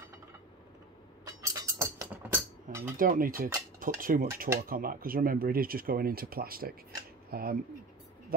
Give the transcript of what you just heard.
You don't need to put too much torque on that because remember it is just going into plastic.